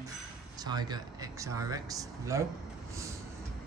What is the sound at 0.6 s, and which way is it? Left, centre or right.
Speech, centre.